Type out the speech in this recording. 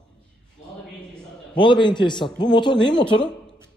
Buna da beyin tesisat yap. Buna da beyin tesisat. Bu motor neyin motoru?